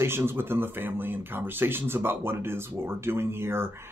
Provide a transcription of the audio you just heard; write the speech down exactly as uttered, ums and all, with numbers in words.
Within the family and conversations about what it is, what we're doing here.